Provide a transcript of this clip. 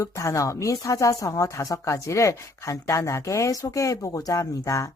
단어 및 사자성어 5가지를 간단하게 소개해보고자 합니다.